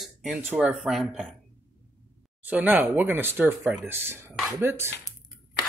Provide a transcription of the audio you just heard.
Into our frying pan. So now we're going to stir fry this a little bit.